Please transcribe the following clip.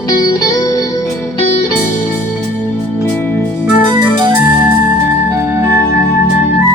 (no speech)